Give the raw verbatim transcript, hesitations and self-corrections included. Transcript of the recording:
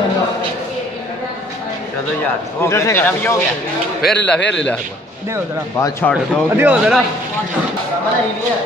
चलो यार, हो गया, तेरा भी हो गया। फिर ले फिर ले। दियो जरा। बात छाड़ दो। दियो जरा।